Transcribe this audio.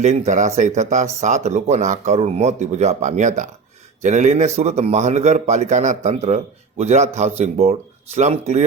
Building ધરાશયી થતા સાત લોકોના કરુણ મોત નિપજવા પામ્યા હતા, જેને લઈને સુરત મહાનગરપાલિકાના તંત્ર, Gujarat housing board, slum clear.